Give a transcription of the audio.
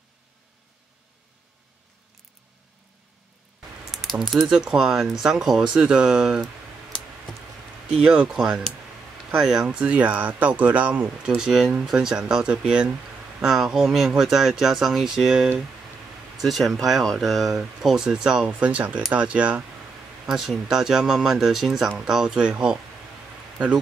总之，这款山口式的第二款太阳之牙道格拉姆就先分享到这边，那后面会再加上一些之前拍好的 pose 照分享给大家，那请大家慢慢的欣赏到最后。那如